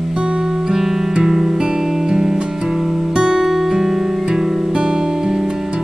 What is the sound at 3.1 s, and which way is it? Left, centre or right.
Music, right.